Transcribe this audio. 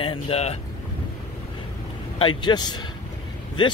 And this